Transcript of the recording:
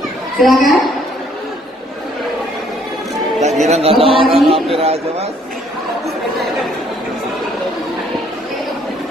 Silakan. Tak kira nggak ada orang, hampir aja, Mas.